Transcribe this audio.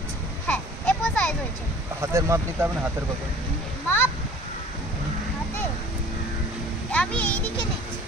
হ্যাঁ, A4 size হয়েছে। হাতের মাপ নিতে হবে না? হাতের কত? মাপ হাতে আমি এইদিকে নিচ্ছি।